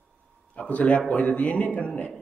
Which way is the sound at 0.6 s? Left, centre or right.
Left.